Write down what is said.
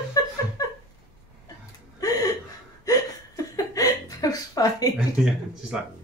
Phil's face. Yeah, she's like.